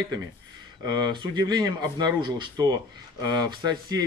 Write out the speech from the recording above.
С удивлением обнаружил, что в соседнем